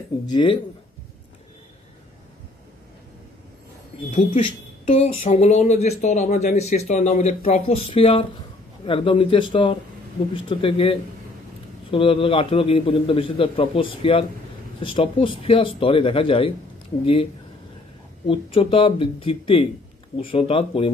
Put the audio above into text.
যে ভূপৃষ্ঠ সংলগ্ন যে স্তর আমরা জানি সে স্তরের নাম হচ্ছে ট্রপোস্ফিয়ার, একদম নিচের স্তর, ভূপৃষ্ঠ থেকে 16 থেকে 18 কিমি পর্যন্ত বিস্তৃত ট্রপোস্ফিয়ার। ট্রপোস্ফিয়ার স্তরে দেখা যায় যে উচ্চতা বৃদ্ধিতে উষ্ণতার পরিমাণ।